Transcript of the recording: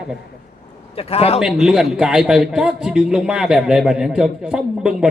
คอมเมนต์เลื่อนกายไปจักสิดึงลงมาแบบใดบัดนี้เธอฟังเบิ่งบ่